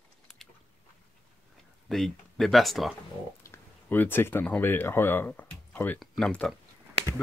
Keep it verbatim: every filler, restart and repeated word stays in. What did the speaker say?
Det är, det är bäst, va? Och utsikten, har vi, har jag, har vi nämnt den?